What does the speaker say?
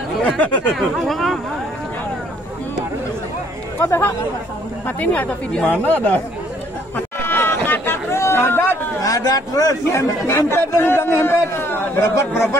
Kok besok matiin nggak tuh video? Mana ada? Ngadat, ngadat terus. Ngempet terus, udah ngempet. Berebet, berebet.